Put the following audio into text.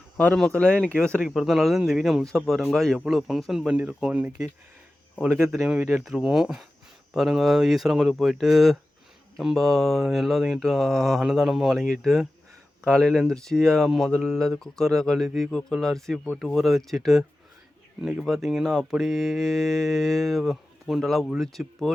ஆறு மக்களே, இன்றைக்கி யுவஸ்ரீக்கு பிறந்த நாள். இந்த வீடியோ முழுசாக பாருங்க. எவ்வளோ ஃபங்க்ஷன் பண்ணியிருக்கோம் இன்றைக்கி, அவளுக்கே தெரியாமல் வீடியோ எடுத்துருவோம். பாருங்கள், ஈஸ்வரன் கோயிலுக்கு போயிட்டு நம்ம எல்லாத்தையும் அன்னதானமாக வழங்கிட்டு, காலையில் எழுந்திரிச்சி முதல்ல குக்கரை கழுவி குக்கரில் அரிசி போட்டு ஊற வச்சுட்டு, இன்றைக்கி பார்த்தீங்கன்னா அப்படியே பூண்டெல்லாம் உரிச்சு போட்டு.